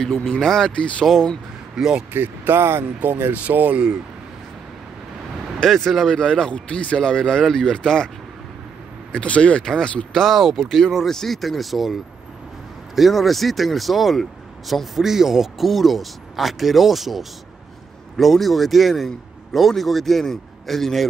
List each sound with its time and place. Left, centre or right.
0.0 s a man's voice: centre
1.0 s a man's voice: centre
1.8 s speech: centre
2.1 s speech: right
5.6 s speech: centre
9.1 s speech: centre
10.1 s a man's voice: centre